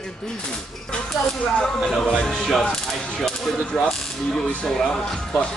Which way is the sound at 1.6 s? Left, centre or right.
Centre.